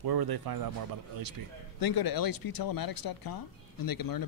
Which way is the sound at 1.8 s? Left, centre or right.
Left.